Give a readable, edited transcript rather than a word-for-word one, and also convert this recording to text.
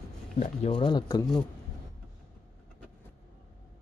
Đậy vô rất là cứng luôn.